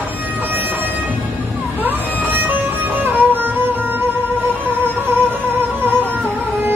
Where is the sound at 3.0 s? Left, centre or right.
Right.